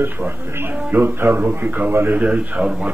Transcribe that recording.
վարդեր, 700 հոգի կավալերիայից 100։